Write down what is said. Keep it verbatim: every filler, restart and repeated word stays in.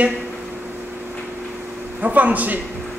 他放弃。